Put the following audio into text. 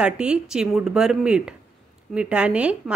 साठी चिमूटभर मीठ. मिठाने.